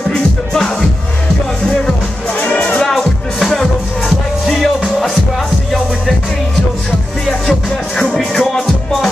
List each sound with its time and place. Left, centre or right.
0.5 s music: centre
2.4 s music: left
2.8 s music: centre
8.2 s music: centre